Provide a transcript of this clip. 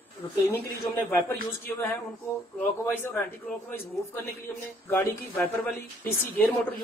Cleaning के लिए जो हमने वाइपर यूज किए हुए हैं उनको क्लॉकवाइज और anti clockwise move करने के लिए हमने गाड़ी की वाइपर वाली DC gear motor.